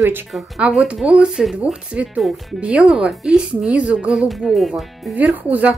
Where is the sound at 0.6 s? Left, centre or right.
Centre.